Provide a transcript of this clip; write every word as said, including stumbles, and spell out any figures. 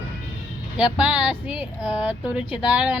या पहा अशी अं, तुरीची डाळ.